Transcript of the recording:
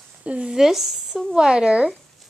This sweater.